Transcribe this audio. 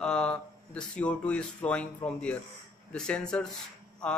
the CO2 is flowing from there. The sensors are